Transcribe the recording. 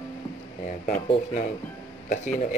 Ayan, pa-post ng Casino.